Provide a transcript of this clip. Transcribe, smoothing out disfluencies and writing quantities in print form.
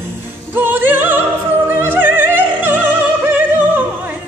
Godiam fugace rapido.